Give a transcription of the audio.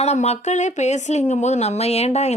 ஆனால் மக்களே பேசலிங்கும் போது நம்ம ஏன்டா?